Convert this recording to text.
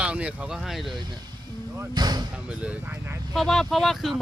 เนี่ยเขาก็ให้เลยเนี่ย ทำไปเลย เพราะว่าคือ